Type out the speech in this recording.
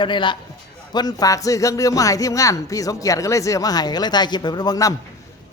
ยวนี้ละ เพิ่นฝากซื้อเครื่องดื่มมาให้ทีมงาน พี่สมเกียรติก็เลยซื้อมาให้ ก็เลยถ่ายคลิปให้เพิ่นเบิ่งนำ